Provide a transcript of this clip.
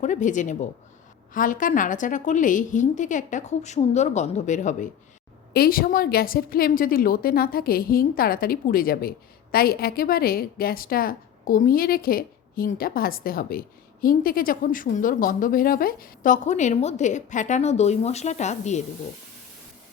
করে ভেজে নেব। হালকা নাড়াচাড়া করলেই হিং থেকে একটা খুব সুন্দর গন্ধ বের হবে। এই সময় গ্যাসের ফ্লেম যদি লোতে না থাকে হিং তাড়াতাড়ি পুড়ে যাবে, তাই একেবারে গ্যাসটা কমিয়ে রেখে হিংটা ভাজতে হবে। হিং থেকে যখন সুন্দর গন্ধ বের হবে তখন এর মধ্যে ফেটানো দই মশলাটা দিয়ে দেব।